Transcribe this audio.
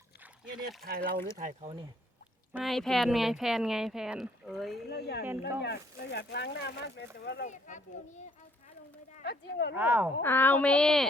เนี่ยถ่ายเราหรือถ่ายเขาเนี่ย ไม่แพนไงแพนไงแพน เอ้ย เราอยาก แพนกล้อง เราอยากล้างหน้ามากเลยแต่ว่าเรา ครับตรงนี้เอาขาลงไม่ได้ อ้าวจริงเหรอลูก อ้าว อ้าวแม่